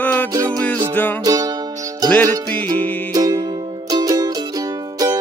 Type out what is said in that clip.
Words of wisdom, let it be.